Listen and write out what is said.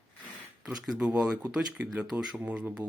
Трошки збивали куточки для того, щоб можна було.